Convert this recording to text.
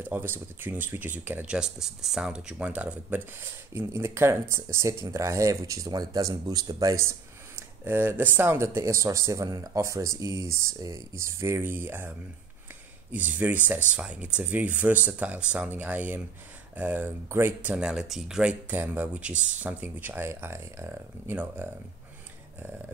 Obviously, with the tuning switches, you can adjust the sound that you want out of it. But in the current setting that I have, which is the one that doesn't boost the bass, the sound that the SR7 offers is very satisfying. It's a very versatile sounding IEM, great tonality, great timbre, which is something which I